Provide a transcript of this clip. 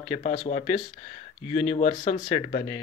आपके पास वापस universal set बनेगा।